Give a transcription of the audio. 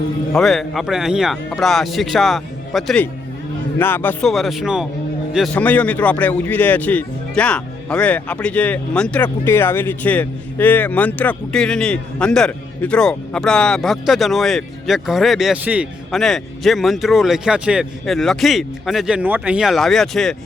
હવે આપણે અહીંયા આપણા શિક્ષાપત્રીના 200 વર્ષનો જે સમયો મિત્રો આપણે ઉજવી રહ્યા છીએ, ત્યાં હવે આપણી જે મંત્ર કુટીર આવેલી છે એ મંત્ર કુટીરની અંદર મિત્રો આપણા ભક્તજનોએ જે ઘરે બેસી અને જે મંત્રો લખ્યા છે એ લખી અને જે નોટ અહીંયા લાવ્યા છે.